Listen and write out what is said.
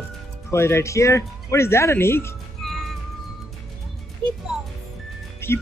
Toy right here. What is that, Aneeq? People.